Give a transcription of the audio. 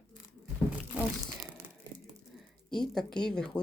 Ось. І такий виходить.